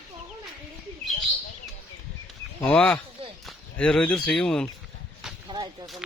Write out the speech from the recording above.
মামা, এই যে রোদ উঠছে কেমন?